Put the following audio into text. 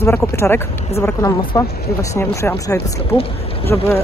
Zabrakło pieczarek, zabrakło nam masła i właśnie musiałam przyjechać do sklepu, żeby